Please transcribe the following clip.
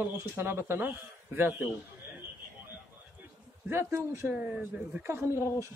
על ראש השנה בתנ"ך, זה התיאור. זה התיאור וככה נראה ראש השנה.